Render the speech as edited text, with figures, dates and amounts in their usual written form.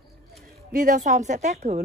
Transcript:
Video sau em sẽ test thử.